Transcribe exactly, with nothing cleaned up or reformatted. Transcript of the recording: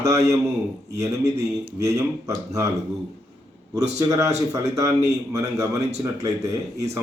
ఆదాయము ఎనిమిది, వ్యయం పద్నాలుగు. వృశ్చిక రాశి ఫలితాన్ని మనం గమనించినట్లయితే ఈ.